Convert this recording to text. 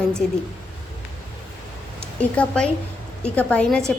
మంచిది. ఇక పైన.